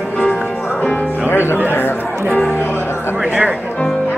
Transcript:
There's a pair. Come here, Derek.